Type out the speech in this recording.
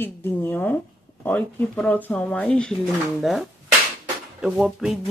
Olha que produção mais linda. Eu vou pedir.